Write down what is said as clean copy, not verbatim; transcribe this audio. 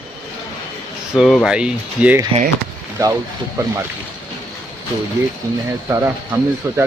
सो भाई ये है Dow super market. तो ये सीन है सारा। हमने सोचा।